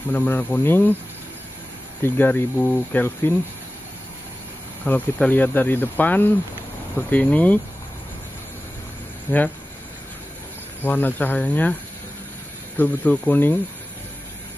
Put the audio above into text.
Benar-benar kuning, 3000 Kelvin. Kalau kita lihat dari depan seperti ini ya, warna cahayanya betul-betul kuning.